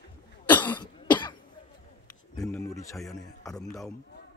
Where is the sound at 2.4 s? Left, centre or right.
Centre.